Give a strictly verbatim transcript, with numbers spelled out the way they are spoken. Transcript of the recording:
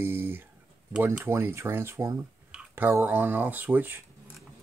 The one twenty transformer, power on and off switch.